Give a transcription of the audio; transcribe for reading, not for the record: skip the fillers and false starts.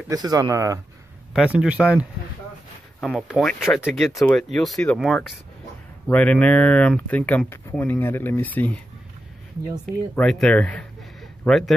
This is on the passenger side. I'm gonna point, try to get to it. You'll see the marks right in there. I think I'm pointing at it. Let me see. You'll see it right there. Right there.